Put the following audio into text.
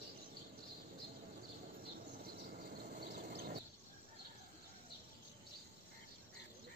(no speech)